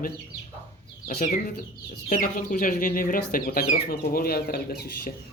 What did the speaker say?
Znaczy ten na początku myślałem, że nie wyrostek, bo tak rosnął powoli, ale teraz widać już się.